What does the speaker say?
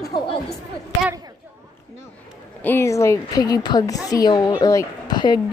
Get out of here. No. He's like Piggy Pug Seal, or like Pig.